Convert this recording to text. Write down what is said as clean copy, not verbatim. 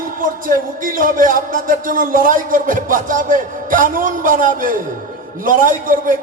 পড়ছে, উকিল হবে, আপনাদের জন্য লড়াই করবে, বাঁচাবে, কানুন বানাবে, লড়াই করবে।